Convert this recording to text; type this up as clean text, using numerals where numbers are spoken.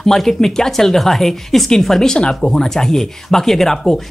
Market में क्या चल रहा है, इसकी इंफॉर्मेशन आपको होना चाहिए। बाकी अगर आपको